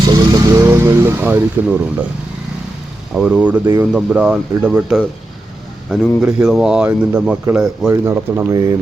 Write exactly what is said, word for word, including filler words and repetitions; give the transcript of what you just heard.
ങ്ങളിലും രോഗങ്ങളിലും ആയിരിക്കുന്നവരുണ്ട്. അവരോട് ദൈവം തമ്പുരാൻ ഇടപെട്ട് അനുഗ്രഹീതമായി നിന്റെ മക്കളെ വഴി നടത്തണമേ.